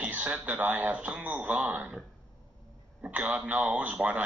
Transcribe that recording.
He said that I have to move on. God knows what